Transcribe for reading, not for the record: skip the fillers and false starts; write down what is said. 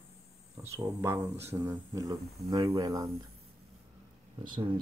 That sort of balance in the middle of nowhere land. As soon as